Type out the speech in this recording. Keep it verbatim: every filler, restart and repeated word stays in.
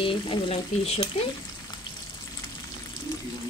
Ay, walang tissue eh.